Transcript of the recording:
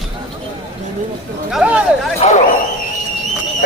Hello.